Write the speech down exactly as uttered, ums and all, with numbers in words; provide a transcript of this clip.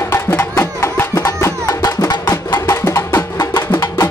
(no speech)